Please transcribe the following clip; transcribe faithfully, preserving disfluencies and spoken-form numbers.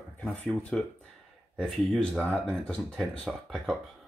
kind of feel to it. If you use that, then it doesn't tend to sort of pick up.